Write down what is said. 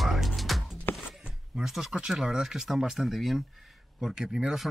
Bueno, estos coches la verdad es que están bastante bien, porque primero son